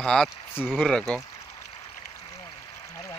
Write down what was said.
हाथ दूर रखो।